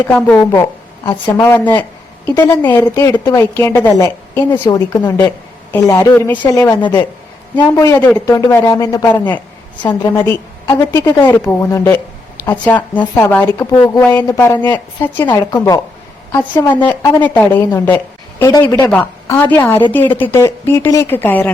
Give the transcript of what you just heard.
എടുക്കാൻ പോകുമ്പോ അച്ഛമ്മ വന്ന് ഇതെല്ലാം നേരത്തെ എടുത്തു വയ്ക്കേണ്ടതല്ലേ എന്ന് ചോദിക്കുന്നുണ്ട്. എല്ലാരും ഒരുമിച്ചല്ലേ വന്നത്, ഞാൻ പോയി അത് എടുത്തോണ്ട് വരാമെന്ന് പറഞ്ഞ് ചന്ദ്രമതി അകത്തേക്ക് കയറി പോകുന്നുണ്ട്. അച്ഛാ, ഞാൻ സവാരിക്ക് പോകുക എന്ന് പറഞ്ഞ് സച്ചി നടക്കുമ്പോ അച്ഛൻ വന്ന് അവനെ തടയുന്നുണ്ട്. എടാ ഇവിടെ വാ, ആദ്യം ആരതി എടുത്തിട്ട് വീട്ടിലേക്ക് കയറണം.